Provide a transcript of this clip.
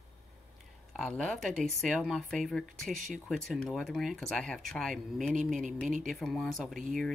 I love that they sell my favorite tissue, Quilton Northern, because I have tried many, many, many different ones over the years.